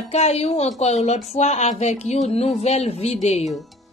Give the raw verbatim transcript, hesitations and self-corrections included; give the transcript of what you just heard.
Lakay ou ankò yon lòt fwa avèk yon nouvèl videyo.